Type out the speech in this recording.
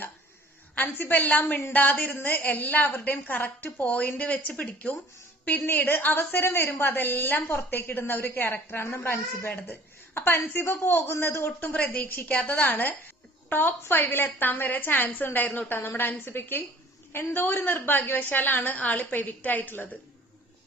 അൻസിബ എല്ലാം മിണ്ടാതിരുന്ന് എല്ലാവരുടെയും correct point വെച്ച് പിടിക്കും. പിന്നീട് അവസരം വരുമ്പോ അതെല്ലാം പുറത്തേക്കിടുന്ന ഒരു ക്യാരക്ടറാണ് നമ്മുടെ അൻസിബയുടേത്. അപ്പൊ അൻസിബ പോകുന്നത് ഒട്ടും പ്രതീക്ഷിക്കാത്തതാണ്. ടോപ്പ് 5-ൽ എത്താൻ വരെ ചാൻസ് ഉണ്ടായിരുന്നു കേട്ടോ നമ്മുടെ അൻസിബയ്ക്ക്. എന്തോ ഒരു നിർഭാഗ്യവശാലാണ് ആളിപ്പോ എവിക്റ്റ് ആയിട്ടുള്ളത്.